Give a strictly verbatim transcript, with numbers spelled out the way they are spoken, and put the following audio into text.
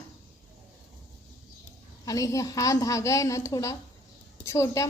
आणि हे हा धागा आहे ना थोडा छोट्या.